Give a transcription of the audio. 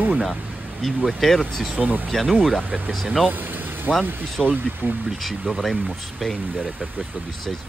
I 2/3 sono pianura, perché se no quanti soldi pubblici dovremmo spendere per questo dissesto?